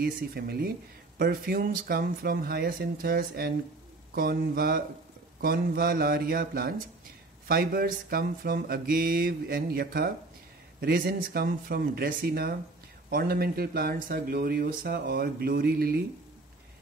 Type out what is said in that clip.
Family. Perfumes come from Hyacinthus and Convallaria plants. Fibers come from agave and yucca. Resins come from Dracaena. Ornamental plants are Gloriosa or glory lily.